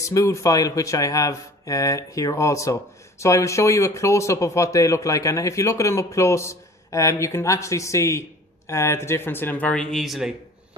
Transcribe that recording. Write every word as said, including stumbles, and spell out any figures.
Smooth file, which I have uh, here also. So I will show you a close-up of what they look like, and if you look at them up close, um, you can actually see uh, the difference in them very easily.